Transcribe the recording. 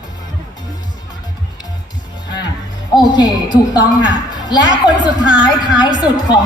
โอเค ถูกต้องค่ะ และคนสุดท้ายท้ายสุดของ